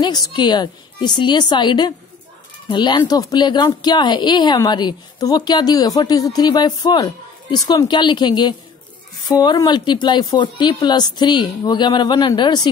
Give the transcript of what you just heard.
Square. इसलिए side length of playground क्या है, ए है हमारी, तो वो क्या दी हुई है 43/4। इसको हम क्या लिखेंगे, 4 मल्टीप्लाई 40 प्लस 3 हो गया हमारा 100।